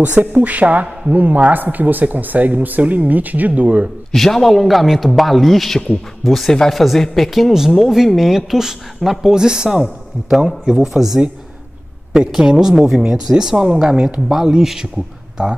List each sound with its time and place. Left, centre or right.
0.0 s speech: right
4.1 s a man's voice: centre
9.3 s a woman's voice: centre
10.9 s a man's voice: centre
12.3 s a woman's voice: centre
14.3 s a woman's voice: centre